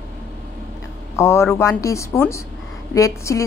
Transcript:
और 1 teaspoon red chilli.